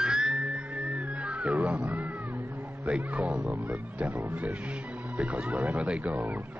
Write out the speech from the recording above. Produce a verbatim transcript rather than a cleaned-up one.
Piranha. They call them the devilfish because wherever they go,